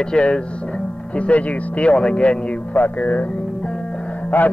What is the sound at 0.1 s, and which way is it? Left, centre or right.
Speech, centre.